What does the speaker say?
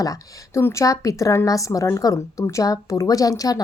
तुमच्या पितरांना स्मरण करून तुमच्या पूर्वजांच्या.